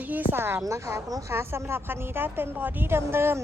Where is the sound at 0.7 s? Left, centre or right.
Right.